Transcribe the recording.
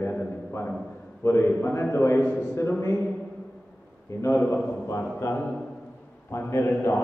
வேதனை பாருங்க. ஒரு 12 வயசு சிறுமி, இன்னொரு பக்கம் பார்த்தால் 12.